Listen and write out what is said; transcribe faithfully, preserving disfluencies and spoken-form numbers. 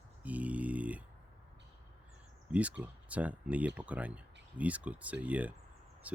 І військо — це не є покарання. Військо — це є.